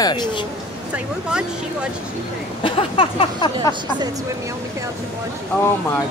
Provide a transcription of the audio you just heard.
Say we watch, she watches you too. Yeah, she sits with me on the couch and watches. Oh my.